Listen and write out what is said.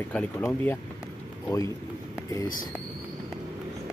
Cali, Colombia. Hoy es